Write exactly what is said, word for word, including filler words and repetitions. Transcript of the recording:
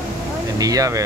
အနီရပဲ။